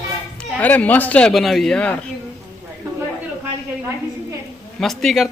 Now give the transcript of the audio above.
અરે મસ્ત ચાય બનાવી યાર, મસ્તી કર.